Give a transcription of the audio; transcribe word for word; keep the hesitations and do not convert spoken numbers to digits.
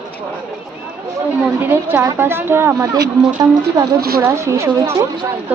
তো মন্দিরের চারপাশটা আমাদের মোটামুটিভাবে ঘোরা শেষ হয়েছে। তো।